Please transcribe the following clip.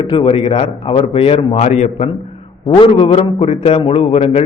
பெற்று வருகிறார். அவர் பெயர் மாரியப்பன். ஊர் விவரம் குறித்த முழு விவரங்கள்.